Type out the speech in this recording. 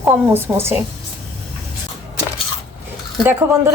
কম মুচমুচে। দেখো বন্ধুরা।